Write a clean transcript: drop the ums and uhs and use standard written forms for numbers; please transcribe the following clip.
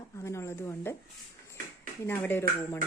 അവനുള്ളത് കൊണ്ട്. പിന്നെ അവിടെ ഒരു റൂമുണ്ട്.